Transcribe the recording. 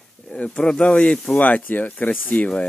Продал ей платье красивое.